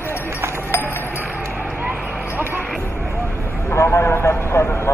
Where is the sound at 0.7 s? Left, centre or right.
Left.